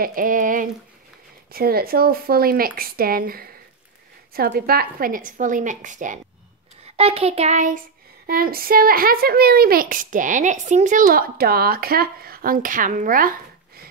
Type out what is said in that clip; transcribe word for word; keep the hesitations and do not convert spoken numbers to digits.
It in till it's all fully mixed in. So I'll be back when it's fully mixed in. Okay guys, um, so it hasn't really mixed in. It seems a lot darker on camera.